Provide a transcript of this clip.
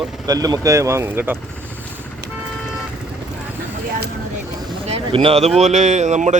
കല്ലുമ്മക്കായ വാങ്ങും കേട്ടോ. പിന്നെ അതുപോലെ നമ്മുടെ